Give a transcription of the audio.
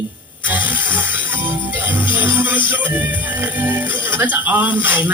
ก็จะอ้อมไป